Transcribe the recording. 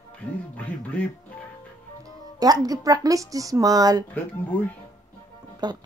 Blieb, blieb, blieb. Ich hab gefragt, letztes Mal. Plettenburg.